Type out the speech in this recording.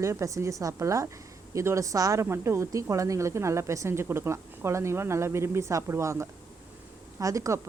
பிசைஞ்சு சாப்பிட்லாம். இதோட சாறை மட்டும் ஊற்றி குழந்தைங்களுக்கு நல்லா பிசைஞ்சு கொடுக்கலாம். குழந்தைங்களும் நல்லா விரும்பி சாப்பிடுவாங்க. அதுக்கப்புறம்.